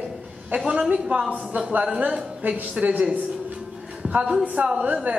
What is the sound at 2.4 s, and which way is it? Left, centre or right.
Speech, right.